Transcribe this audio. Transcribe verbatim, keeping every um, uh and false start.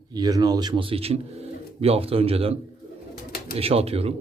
Yerine alışması için bir hafta önceden eşe atıyorum.